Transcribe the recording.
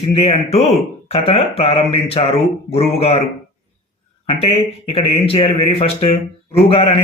అంటూ కథ ప్రారంభించారు గురువుగారు. అంటే ఇక్కడ ఏం చేయాలి? వెరీ ఫస్ట్ గురువుగారు.